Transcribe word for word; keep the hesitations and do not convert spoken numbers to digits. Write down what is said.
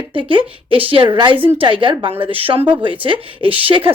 থেকে এশিয়ার rising tiger Bangladesh সম্ভব হয়েছে এই শেখ।